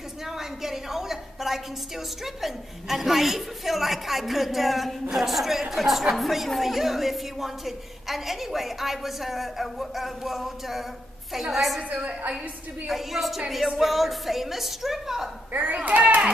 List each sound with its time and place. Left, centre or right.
0.3 s a sound: centre
2.2 s a woman's voice: centre
11.9 s a woman's voice: right
12.8 s a woman's voice: centre
15.5 s a child's voice: right